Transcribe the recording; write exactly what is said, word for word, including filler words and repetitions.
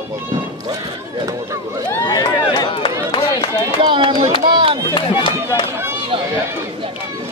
Come on, Emily, come on.